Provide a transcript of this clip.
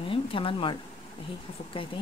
تمام، كمان مرة اهي هفكها تاني.